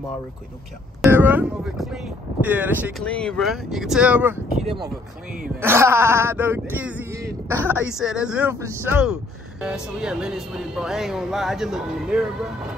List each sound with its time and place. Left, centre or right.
1.0 s speech: centre
4.6 s speech: centre